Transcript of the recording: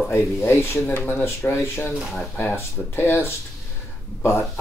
Aviation Administration. I passed the test, but